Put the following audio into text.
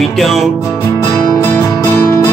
We don't.